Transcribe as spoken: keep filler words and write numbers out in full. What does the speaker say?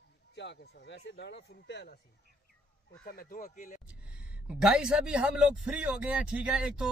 चाह के सा वैसे दाना फ्रूटे वाला सी उत्थे मैं दो अकेले। गाइस अभी हम लोग फ्री हो गए हैं, ठीक है। एक तो।